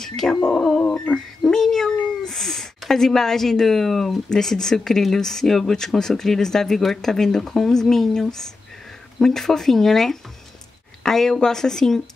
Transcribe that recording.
Que amor! Minions! As embalagens desse de sucrilhos, iogurte com sucrilhos da Vigor, tá vindo com os Minions. Muito fofinho, né? Aí eu gosto assim.